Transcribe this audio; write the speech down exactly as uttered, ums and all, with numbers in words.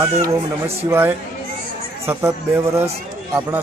મહાદેવ, ઓમ નમઃ શિવાય. સતત બે વર્ષ આપણા.